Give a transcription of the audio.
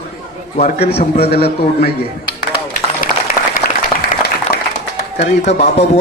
वारकरी संप्रदायाला तोड नाही आहे, कारण इथं बाबा.